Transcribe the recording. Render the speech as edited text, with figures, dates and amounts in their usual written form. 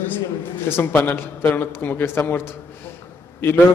Es un panal, pero no, como que está muerto. Y luego.